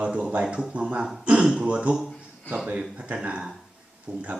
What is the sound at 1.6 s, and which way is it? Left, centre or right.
Speech, right.